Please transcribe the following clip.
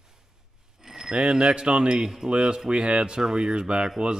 And next on the list we had several years back was